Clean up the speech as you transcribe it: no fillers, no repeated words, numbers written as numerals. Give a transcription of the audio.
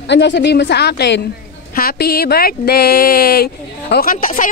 Ano sabihin mo sa akin? Happy birthday! O, kanta sa'yo.